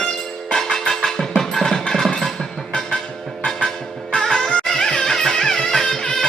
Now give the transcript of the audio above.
(no speech)